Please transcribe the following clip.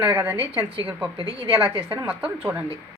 కదండి చింత చిగురు పప్పు ఇది ఎలా చేస్తానో మొత్తం చూడండి.